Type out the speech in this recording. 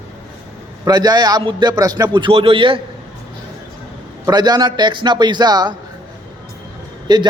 પ્રજાએ આ મુદ્દે પ્રશ્ન પૂછવો જોઈએ. પ્રજાના ટેક્સના પૈસા એ.